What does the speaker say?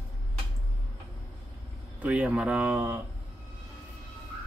तो ये हमारा।